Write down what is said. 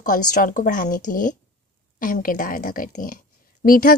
Cholesterol को बढ़ाने के लिए अहम किरदार अदा करती हैं। मीठा।